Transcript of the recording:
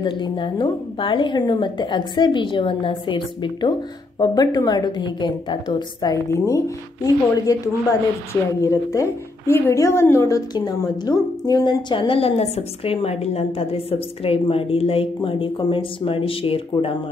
ನಾನು ಬಾಳೆಹಣ್ಣು ಮತ್ತು ಅಗಸೆ ಬೀಜವನ್ನು ಸೇರಿಸ್ಬಿಟ್ಟು ಒಬ್ಬಟ್ಟು ಮಾಡೋದು ಹೇಗೆ ಅಂತ ತೋರಿಸ್ತಾ ಇದ್ದೀನಿ. ಈ ಹೋಳಿಗೆ ತುಂಬಾ ರುಚಿಯಾಗಿರುತ್ತೆ. ಈ ವಿಡಿಯೋವನ್ನು ನೋಡೋದಕ್ಕಿಂತ ಮೊದಲು ನೀವು ನನ್ನ ಚಾನಲನ್ನು ಸಬ್ಸ್ಕ್ರೈಬ್ ಮಾಡಿಲ್ಲ ಅಂತಾದರೆ ಸಬ್ಸ್ಕ್ರೈಬ್ ಮಾಡಿ, ಲೈಕ್ ಮಾಡಿ, ಕಾಮೆಂಟ್ಸ್ ಮಾಡಿ, ಶೇರ್ ಕೂಡ ಮಾಡಿ.